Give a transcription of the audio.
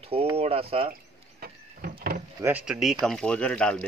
थोड़ा सा waste decomposer डाल।